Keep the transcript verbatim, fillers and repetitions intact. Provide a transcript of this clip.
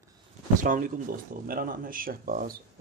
अस्सलाम वालेकुम दोस्तों, मेरा नाम है शहबाज़।